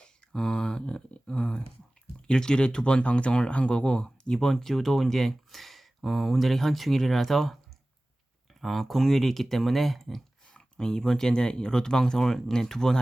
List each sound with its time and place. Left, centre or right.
0.0 s a sound: left
2.2 s speech: centre
8.6 s speech: centre
10.5 s speech: centre